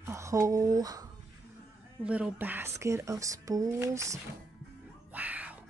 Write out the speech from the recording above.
A whole little basket of spools. Wow.